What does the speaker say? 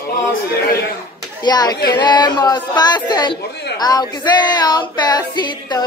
Ya queremos pastel, aunque sea un pedacito.